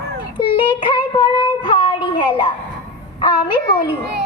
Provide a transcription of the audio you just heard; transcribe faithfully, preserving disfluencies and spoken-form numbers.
লেখায় পড়ায় ভারী হেলা। আমি বলি।